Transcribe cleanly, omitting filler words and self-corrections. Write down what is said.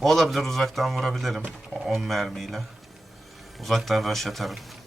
Bu olabilir, uzaktan vurabilirim. 10 mermiyle. Uzaktan rush atarım.